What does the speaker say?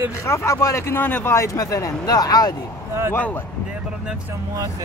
خاف عبالك انه أنا ضايج مثلا، لا عادي والله. يضرب نفسه مواسه.